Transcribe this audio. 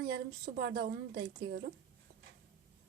Yarım su bardağı unu da ekliyorum.